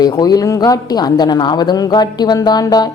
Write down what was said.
கோயிலும் காட்டி அந்தணன் ஆவதும் காட்டி வந்தாண்டாய்.